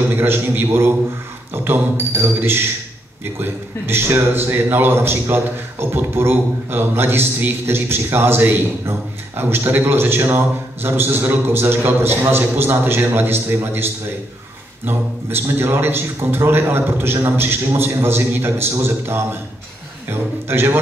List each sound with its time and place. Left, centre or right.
0.1 s a man's voice: right
14.9 s a man's voice: right